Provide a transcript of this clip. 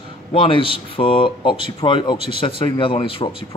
One is for oxyacetylene, the other one is for